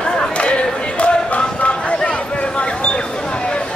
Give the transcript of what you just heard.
Every boy bam bam. Thank you very much.